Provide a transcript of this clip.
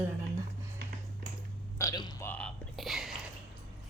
लाडांना. अरे बापरे.